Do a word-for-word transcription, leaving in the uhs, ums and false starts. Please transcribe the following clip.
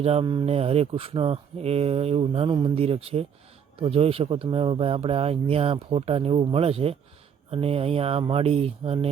રામ ને હરે કૃષ્ણ એ એવું નાનું મંદિર એક છે. તો જોઈ શકો તમે હવે ભાઈ, આપણે આ અહીંયા ફોટા ને એવું મળે છે અને અહીંયા આ માડી અને.